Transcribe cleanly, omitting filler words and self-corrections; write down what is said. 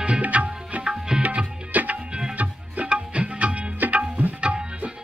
(no speech)